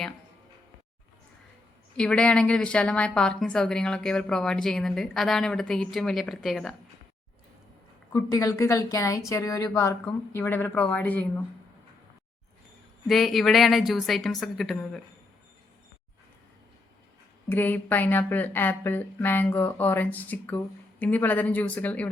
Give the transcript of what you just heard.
ഇവിടെയാണെങ്കിൽ വിശാലമായ പാർക്കിംഗ് സൗകര്യങ്ങളൊക്കെ ഇവർ പ്രൊവൈഡ് ചെയ്യുന്നുണ്ട്. അതാണ് ഇവിടുത്തെ ഏറ്റവും വലിയ പ്രത്യേകത. കുട്ടികൾക്ക് കളിക്കാനായി ചെറിയൊരു പാർക്കും ഇവിടെ ഇവർ പ്രൊവൈഡ് ചെയ്യുന്നു. ദേ ഇവിടെയാണ് ജ്യൂസ് ഐറ്റംസ് ഒക്കെ കിട്ടുന്നത്. Grape, pineapple, apple, mango, orange, chikoo എന്നീ പലതരം ജ്യൂസുകൾ ഇവിടെ.